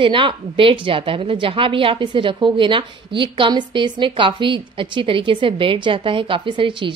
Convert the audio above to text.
ना बैठ जाता है, मतलब जहां भी आप इसे रखोगे ना ये कम स्पेस में काफी अच्छी तरीके से बैठ जाता है, काफी सारी चीजें।